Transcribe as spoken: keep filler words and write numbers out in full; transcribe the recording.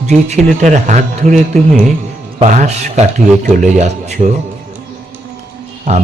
যে ছেলেটার হাত ধরে তুমি পাশ কাটিয়ে চলে যাচ্ছ।